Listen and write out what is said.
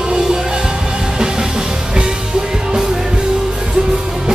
If we only knew the truth.